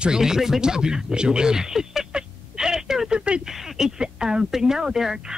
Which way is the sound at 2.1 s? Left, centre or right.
Centre.